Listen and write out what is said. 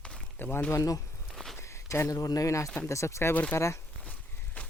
तर बांधवांनो, चॅनलवर नवीन असताना तर सबस्क्रायबर करा.